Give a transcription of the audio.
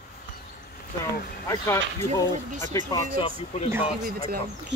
So I cut, you hold, I pick box up, you put in box, You leave it to them.